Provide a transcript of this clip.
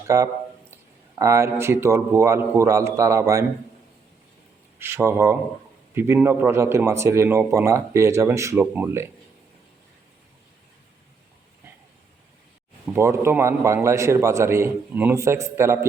Cup, আর চিতল, বোয়াল, coral, তারাবাইম সহ বিভিন্ন প্রজাতির মাছের রেণু পোনা পেয়ে যাবেন সুলভ মূল্যে। বর্তমান বাংলাদেশের বাজারে মনোসেক্স তেলাপিয়া।